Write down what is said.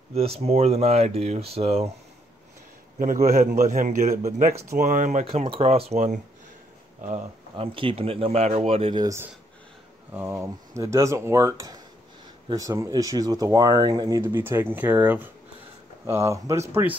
this more than I do, so I'm going to go ahead and let him get it. But next time I come across one, I'm keeping it no matter what it is. It doesn't work. There's some issues with the wiring that need to be taken care of. But it's pretty